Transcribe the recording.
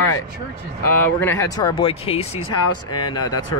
All right, we're gonna head to our boy Casey's house, and that's where